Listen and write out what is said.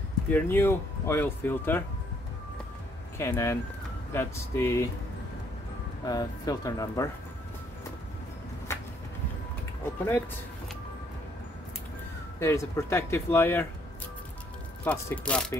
Your new oil filter, K&N, that's the filter number. Open it. There is a protective layer, plastic wrapping.